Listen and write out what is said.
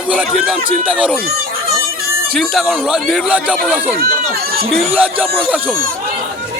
কীরকম চিন্তা করুন, চিন্তা করুন। নির্লজ্জ প্রশাসন, নির্লজ্জ প্রশাসন।